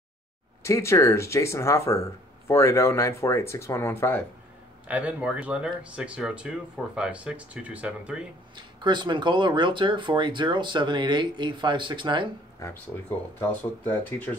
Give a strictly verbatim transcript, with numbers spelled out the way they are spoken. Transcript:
Teachers, Jason Hoffer, four eight zero, nine four eight, six one one five. Evan, mortgage lender, six zero two, four five six, two two seven three. Chris Mincola, realtor, four eight zero, seven eight eight, eight five six nine. Absolutely cool. Tell us what uh, teachers